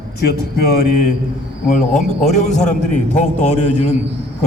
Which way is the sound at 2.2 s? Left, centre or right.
Left.